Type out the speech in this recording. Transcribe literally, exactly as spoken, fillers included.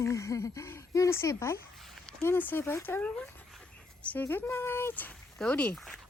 You wanna say bye? You wanna say bye to everyone? Say good night. Goldie.